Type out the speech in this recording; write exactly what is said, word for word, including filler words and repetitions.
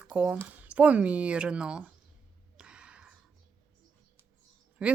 Помірно. Він.